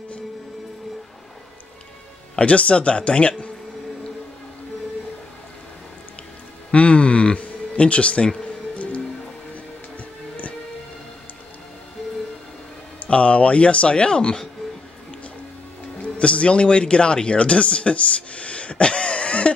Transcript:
I just said that, dang it. Interesting. Well, yes, I am. This is the only way to get out of here. This is...